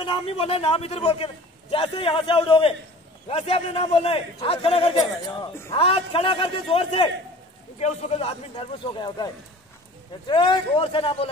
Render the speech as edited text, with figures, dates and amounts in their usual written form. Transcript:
नाम नहीं बोलना है, नाम इधर बोल के जैसे यहाँ से आउट हो गए वैसे अपने नाम बोलना है। हाथ खड़ा करके, हाथ खड़ा करके जोर से, क्योंकि उस वक्त आदमी नर्वस हो गया होता है। जोर से नाम बोलना।